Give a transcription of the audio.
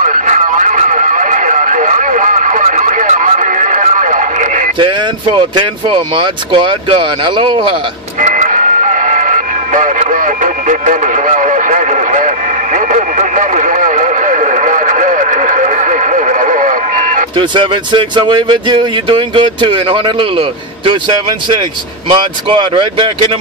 10-4, 10-4, Mod Squad gone. Aloha. Mod Squad putting big numbers around Los Angeles, man. You're putting big numbers around Los Angeles. Mod Squad 276 moving. Aloha. 276, I wave at you. You're doing good too in Honolulu. 276, Mod Squad right back in the